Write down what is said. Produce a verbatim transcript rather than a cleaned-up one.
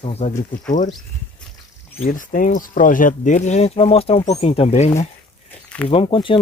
São os agricultores. E eles têm os projetos deles, a gente vai mostrar um pouquinho também, né? E vamos continuar.